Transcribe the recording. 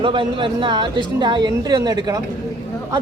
വരുന്ന ആർട്ടിസ്റ്റിന്റെ ആ എൻട്രി ഒന്ന് എടുക്കണം.